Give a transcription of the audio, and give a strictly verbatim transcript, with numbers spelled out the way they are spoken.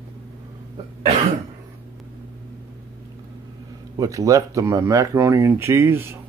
What's left of my macaroni and cheese.